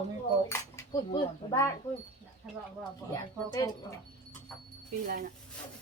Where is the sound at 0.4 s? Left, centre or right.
Centre.